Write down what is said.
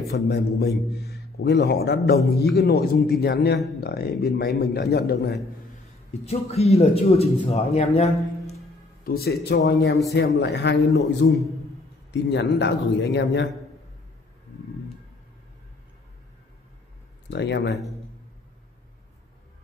Phần mềm của mình, có nghĩa là họ đã đồng ý cái nội dung tin nhắn nhé. Đấy, bên máy mình đã nhận được này. Thì trước khi là chưa chỉnh sửa anh em nhé, tôi sẽ cho anh em xem lại hai cái nội dung tin nhắn đã gửi anh em nhé. Đây anh em này.